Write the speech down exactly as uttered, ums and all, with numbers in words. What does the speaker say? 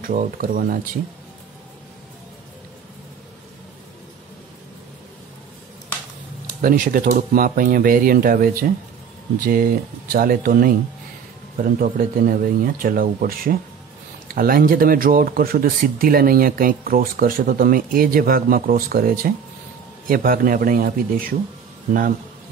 Draw out કરવાના છીએ. બની શકે થોડુંક માપ અહીંયા વેરિયન્ટ આવે છે, જે ચાલે તો નહીં, પરંતુ આપણે તેને હવે અહીંયા ચલાવવું પડશે. આ લાઈન જે તમે ડ્રો આઉટ કરશો તો સીધી લાઈન અહીંયા કંઈક ક્રોસ કરશે, તો તમે એ જે ભાગમાં ક્રોસ કરે છે એ ભાગને આપણે અહીંયા આપી દઈશું નામ.